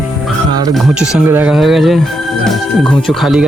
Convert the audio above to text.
আর ঘুঁচুর সঙ্গে দেখা হয়ে গেছে, ঘুঁচু খালি।